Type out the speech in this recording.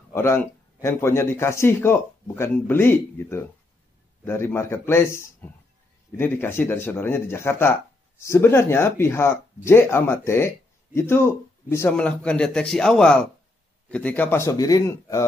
Orang handphonenya dikasih kok, bukan beli gitu. Dari marketplace. Ini dikasih dari saudaranya di Jakarta. Sebenarnya pihak JAMATE itu bisa melakukan deteksi awal ketika Pak Sobirin